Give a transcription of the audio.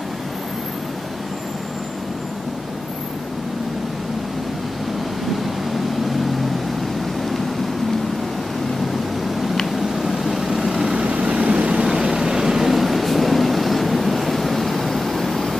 (no speech)